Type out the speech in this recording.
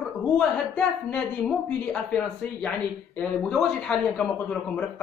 هو هداف نادي مونبيلي الفرنسي، يعني متواجد حاليا كما قلت لكم رفقة.